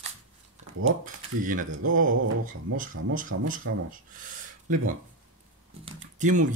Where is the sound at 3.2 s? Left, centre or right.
Right.